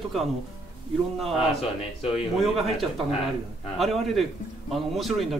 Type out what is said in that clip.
とかいろんなそうね、そういう模様が入っちゃったのがあるよね。あれはあれで面白いんだ。